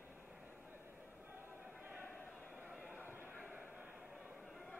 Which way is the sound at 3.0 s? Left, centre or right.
Right.